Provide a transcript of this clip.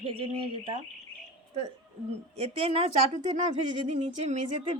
ভেজে নিয়ে যেতাম। তো এতে না চাটুতে না ভেজে যদি নিচে মেঝেতে।